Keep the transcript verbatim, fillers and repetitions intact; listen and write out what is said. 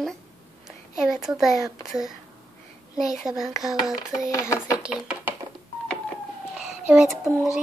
Evet, o da yaptı. Neyse, ben kahvaltıyı hazırlayayım. Evet, bunları.